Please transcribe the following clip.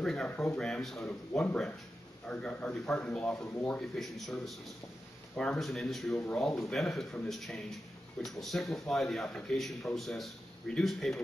Our programs out of one branch, our department will offer more efficient services. Farmers and industry overall will benefit from this change, which will simplify the application process, reduce paperwork.